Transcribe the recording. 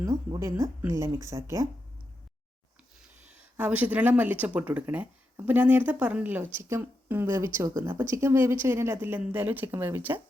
കൂടി ഒന്ന് നല്ല മിക്സാക്കിയ. ആവശ്യത്തിനുള്ള മല്ലിച്ചപ്പ് ഇട്ട് കൊടുക്കണേ. അപ്പോൾ ഞാൻ നേരത്തെ പറഞ്ഞല്ലോ ചിക്കൻ വേവിച്ച് വെക്കുന്നത്. അപ്പോൾ ചിക്കൻ വേവിച്ച് കഴിഞ്ഞാൽ അതിലെന്തായാലും ചിക്കൻ വേവിച്ച